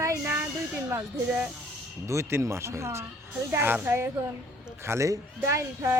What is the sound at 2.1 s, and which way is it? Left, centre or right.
A child's voice, right.